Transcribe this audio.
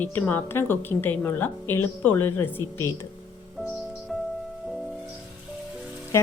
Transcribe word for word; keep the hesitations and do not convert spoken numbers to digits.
Minute മാത്രം cooking ടൈമുള്ള എളുപ്പമുള്ളൊരു recipe ഇത്.